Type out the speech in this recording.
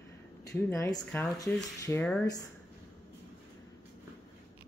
Two nice couches, chairs.